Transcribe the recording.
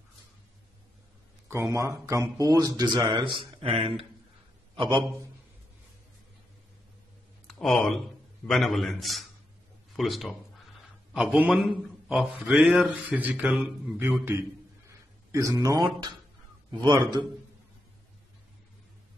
comma, composed desires and above all benevolence. Full stop. A woman of rare physical beauty is not worth.